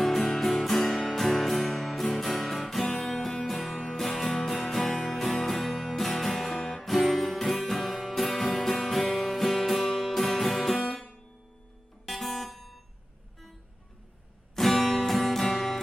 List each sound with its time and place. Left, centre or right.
0.0 s music: centre
3.1 s music: centre
10.8 s music: left
12.0 s music: centre
14.5 s music: centre